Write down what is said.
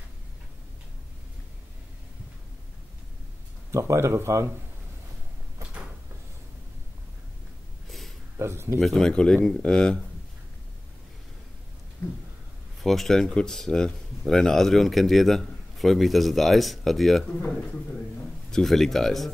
Noch weitere Fragen? Das ist nicht so. Ich möchte meinen Kollegen vorstellen kurz. Rainer Adrion kennt jeder. Freut mich, dass er da ist. Hat ihr zufällig da ist.